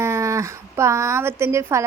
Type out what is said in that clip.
പാവത്തിന്റെ ഫലം.